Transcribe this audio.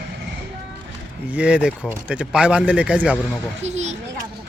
ये देखो, त्याचे पाय बांधलेले, काहीच घाबरू नको.